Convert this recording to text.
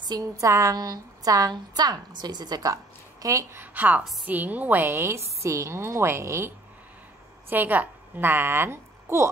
心脏脏脏，所以是这个。OK，好，行为行为，下一个难过。